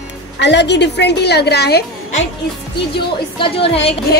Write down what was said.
अलग ही डिफरेंट ही लग रहा है। एंड इसका जो रहेगा।